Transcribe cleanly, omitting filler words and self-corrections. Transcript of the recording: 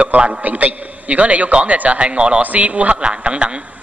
克蘭等等。如果你要講嘅就係俄羅斯、烏克蘭等等。